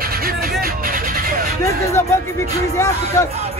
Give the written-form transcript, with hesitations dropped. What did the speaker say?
Read it again. This is the book of Ecclesiasticus.